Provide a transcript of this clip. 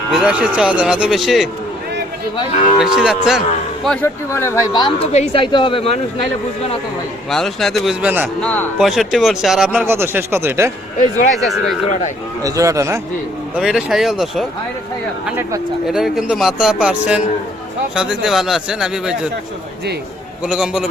82 চাওয়া দাম, এত বেশি? জি ভাই। বেশি যাচ্ছেন? 65 বলে ভাই, বাম তো বেশি চাইতে হবে, মানুষ নাইলে বুঝবে না তো ভাই। মানুষ নাই তো বুঝবে না। না। 65 বলছে। আর আপনার কত শেষ কত এটা? এই জোড়াই চাইছি ভাই, জোড়াটাই। এই জোড়াটা না? জি। তবে এটা সাইয়াল দর্শক। হ্যাঁ, এটা সাইকেল 100 বাচ্চা। এটার কিন্তু মাথা পার্সেন্ট সব দিক দিয়ে ভালো আছে। নাবি ভাই জি। গুলো কম্বল।